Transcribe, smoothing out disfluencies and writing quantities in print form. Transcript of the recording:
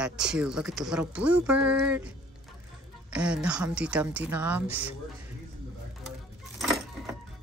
That too. Look at the little bluebird and the Humpty Dumpty knobs.